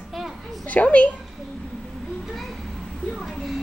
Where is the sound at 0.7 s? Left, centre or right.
Left.